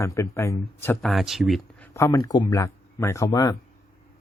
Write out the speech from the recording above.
เปลี่ยนแปลงชะตาชีวิต เพราะมันกลุ่มหลักหมายความว่า